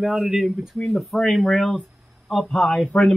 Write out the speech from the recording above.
Mounted it in between the frame rails up high. A friend of